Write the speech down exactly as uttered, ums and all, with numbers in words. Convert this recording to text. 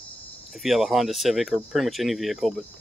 If you have a Honda Civic or pretty much any vehicle, but